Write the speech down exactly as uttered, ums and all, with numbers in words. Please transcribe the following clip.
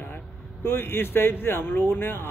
तो इस टाइप से हम लोगों ने।